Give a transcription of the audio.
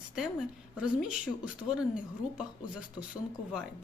Теми розміщую у створених групах у застосунку Viber.